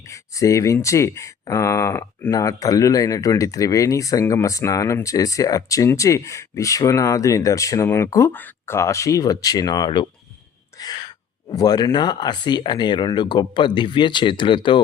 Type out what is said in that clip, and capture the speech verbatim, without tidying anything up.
సేవించి, నా తల్లులైనటువంటి త్రివేణి సంగమ స్నానం చేసి అర్చించి విశ్వనాథుని దర్శనమునకు కాశీ వచ్చినాడు. వరుణ, అసి అనే రెండు గొప్ప దివ్య చేతులతో.